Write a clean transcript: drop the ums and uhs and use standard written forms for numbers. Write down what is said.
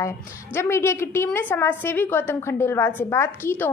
जब मीडिया की टीम ने समाज सेवी गौतम खंडेलवाल से बात की तो।